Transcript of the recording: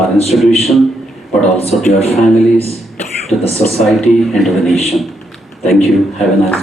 Our institution, but also to your families, to the society, and to the nation. Thank you. Have a nice